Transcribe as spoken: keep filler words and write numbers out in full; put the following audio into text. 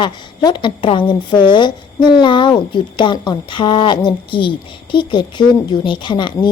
ลดอัตราเงินเฟ้อ เงินลาวหยุดการอ่อนค่าเงินกีบที่เกิดขึ้นอยู่ในขณะนี้.